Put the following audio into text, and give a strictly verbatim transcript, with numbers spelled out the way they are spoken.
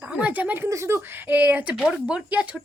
আমার জামাই কিন্তু শুধু এ হচ্ছে বর বরকি আর ছোট্ট।